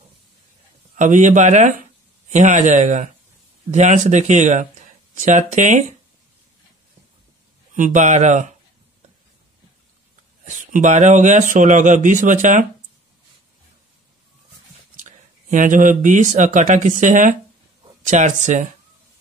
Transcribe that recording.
अब ये 12 यहाँ आ जाएगा, ध्यान से देखिएगा, 4 3 12, 12 हो गया, 16 हो गया, 20 बचा। यहाँ जो है 20 और कटा किससे है, 4 से।